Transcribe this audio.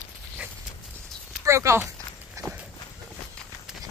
Broke off.